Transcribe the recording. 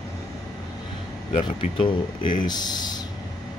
Les repito, es